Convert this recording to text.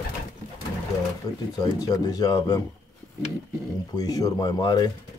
Da, fetița, aici deja avem un puișor mai mare.